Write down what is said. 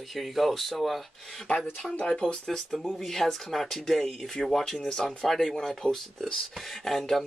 Here you go. So, by the time that I post this, the movie has come out today, if you're watching this on Friday when I posted this. And,